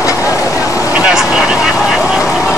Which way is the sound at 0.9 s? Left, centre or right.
Centre.